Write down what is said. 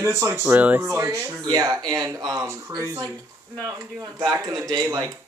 And it's like Really? super like sugary. Yeah, and It's crazy. It's like Mountain Dew on back in the day, like.